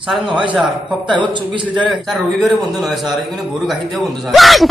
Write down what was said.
Sir নহয় sir, সপ্তাহত 24 লিটাৰে sir, ৰবিবাৰে বন্ধ নহয় ছাৰ, এইখিনি গৰু গাখীৰ দিয়া বন্ধ ছাৰ।